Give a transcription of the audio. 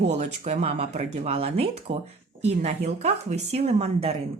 Голочкою мама продівала нитку, і на гілках висіли мандаринки.